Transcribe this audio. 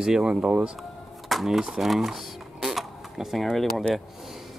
Zealand dollars. And these things, nothing I really want there.